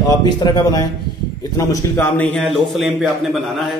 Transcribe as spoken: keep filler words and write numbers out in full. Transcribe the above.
आप भी इस तरह का बनाएं, इतना मुश्किल काम नहीं है। लो फ्लेम पे आपने बनाना है।